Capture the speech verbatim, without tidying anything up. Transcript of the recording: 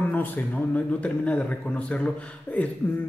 Reconoce, ¿no? No, no termina de reconocerlo. Es,